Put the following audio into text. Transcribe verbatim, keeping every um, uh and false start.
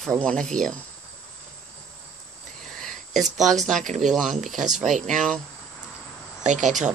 For one of you. This blog's not gonna be long because right now, like I told